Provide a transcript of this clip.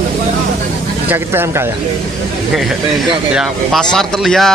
Penyakit PMK ya. Ya, pasar terlihat.